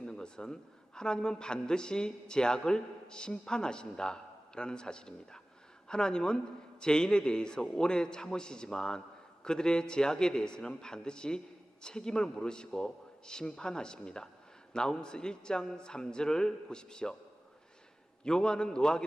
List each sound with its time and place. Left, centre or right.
0.0 s a sound: centre
0.9 s a man's voice: centre
18.2 s a man's voice: centre